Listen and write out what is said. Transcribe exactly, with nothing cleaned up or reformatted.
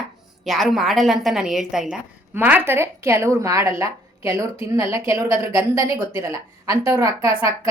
ಯಾರು ಮಾಡಲ್ಲ ಅಂತ ನಾನು ಹೇಳ್ತಾ ಇಲ್ಲ, ಮಾಡ್ತಾರೆ. ಕೆಲವ್ರು ಮಾಡಲ್ಲ, ಕೆಲವ್ರು ತಿನ್ನಲ್ಲ, ಕೆಲವ್ರಿಗೆ ಅದ್ರ ಗಂಧನೇ ಗೊತ್ತಿರಲ್ಲ. ಅಂಥವ್ರು ಅಕ್ಕ ಸಕ್ಕ.